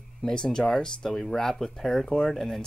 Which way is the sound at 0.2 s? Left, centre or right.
Centre.